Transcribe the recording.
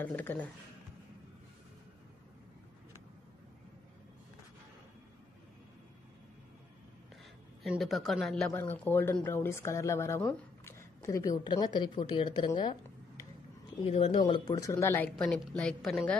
இருந்திருக்குன்னு. ரெண்டு பக்கம் நல்லா பாருங்கள், கோல்டன் ப்ரௌனிஸ் கலரில் வரவும் திருப்பி விட்டுருங்க. திருப்பி விட்டு எடுத்துருங்க. இது வந்து உங்களுக்கு பிடிச்சிருந்தா லைக் பண்ணுங்கள்.